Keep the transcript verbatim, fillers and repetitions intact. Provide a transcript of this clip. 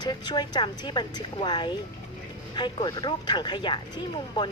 ทึกช่วยจำที่บันทึกไว้ ให้กดรูปถังขยะที่มุมบน